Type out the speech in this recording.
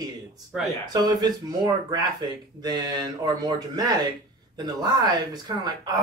Kids. Right. Yeah. So if it's more graphic than or more dramatic, then the live is kind of like,